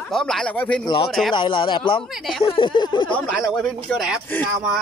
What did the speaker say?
Tóm lại là quay phim lọt xuống đây là đẹp lắm. Tóm lại là quay phim cũng chưa đẹp. Nào mà.